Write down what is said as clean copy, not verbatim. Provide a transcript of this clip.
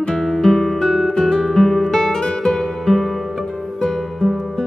(no speech)